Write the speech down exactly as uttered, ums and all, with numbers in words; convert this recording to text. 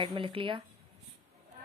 में लिख लिया।